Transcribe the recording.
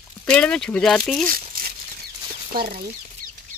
पेड़ में छुप जाती है। पर रही।